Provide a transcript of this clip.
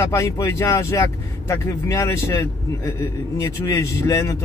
Pani powiedziała, że jak tak w miarę się nie czuje źle, no to